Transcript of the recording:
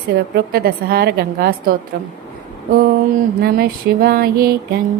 శివప్రోక్త దశహార గంగా స్తోత్రం. ఓం నమః శివాయే.